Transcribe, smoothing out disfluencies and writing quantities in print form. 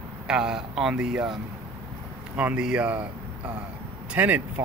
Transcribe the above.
On the tenant